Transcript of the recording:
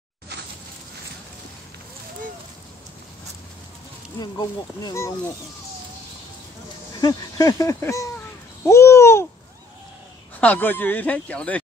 你咬我，你咬我。呜，哈哥就一天叫的。